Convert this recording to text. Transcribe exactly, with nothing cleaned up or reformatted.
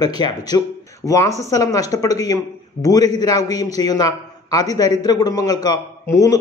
പ്രഖ്യാപിച്ചു. വാസസ്ഥലം നഷ്ടപ്പെടുകയും ഭൂരഹിതരാകുകയും ചെയ്യുന്ന അതിദരിദ്ര കുടുംബങ്ങൾക്ക് മൂന്ന്.